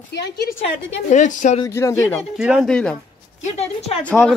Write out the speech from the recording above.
Deyən gir içəridə deyən. Heç içəri girən deyiləm. Girən deyiləm. Gir dedim içəridə. Çağır.